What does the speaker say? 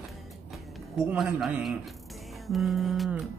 고구마 향이 나네.